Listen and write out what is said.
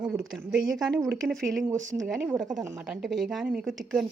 ఉడుకుతుంది. వేయగానే ఉడికిన ఫీలింగ్ వస్తుంది కానీ ఉడకదనమాట. అంటే వేయగానే మీకు థిక్.